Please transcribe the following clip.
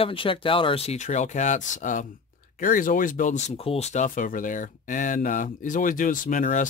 Haven't checked out RC Trailcats, Gary's always building some cool stuff over there, and he's always doing some interesting